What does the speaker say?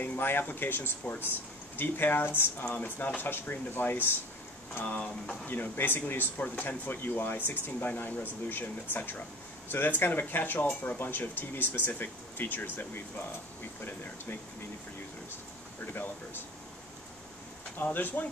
My application supports Dpads. It's not a touchscreen device. You know, basically you support the 10-foot UI, 16:9 resolution, etc. So that's kind of a catch-all for a bunch of TV-specific features that we've put in there to make it convenient for users or developers. There's one